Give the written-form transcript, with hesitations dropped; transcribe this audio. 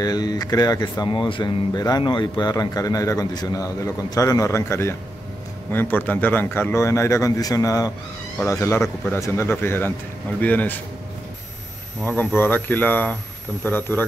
Él crea que estamos en verano y puede arrancar en aire acondicionado. De lo contrario, no arrancaría. Muy importante arrancarlo en aire acondicionado para hacer la recuperación del refrigerante. No olviden eso. Vamos a comprobar aquí la temperatura.